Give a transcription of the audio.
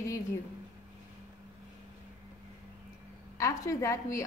view. After that, we